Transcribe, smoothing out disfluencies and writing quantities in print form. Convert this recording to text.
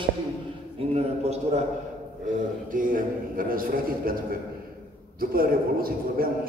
În postura de răzvrătit, pentru că după Revoluție vorbeam.